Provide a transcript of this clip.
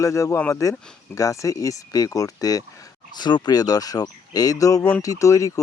যাব আমাদের গাছে স্প্রে করতে। সুপ্রিয় দর্শক, এই দ্রবণটি তৈরি।